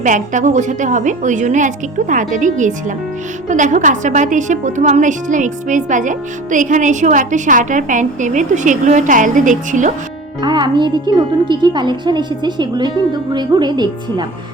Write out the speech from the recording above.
ব্যাগটাকেও গোছাতে হবে, ওই জন্যই আজকে একটু তাড়াতাড়ি গিয়েছিলাম। তো দেখো কাঁচরাপাড়াতে এসে প্রথম আমরা এসেছিলাম এক্সপ্রেস বাজার। তো এখানে এসেও একটা শার্ট আর প্যান্ট নেবে, তো সেগুলো ট্রায়াল দিয়ে দেখছিল। আর আমি এদিকে নতুন কী কী কালেকশান এসেছে সেগুলোই কিন্তু ঘুরে ঘুরে দেখছিলাম।